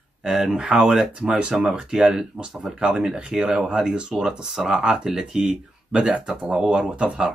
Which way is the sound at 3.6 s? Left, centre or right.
Right.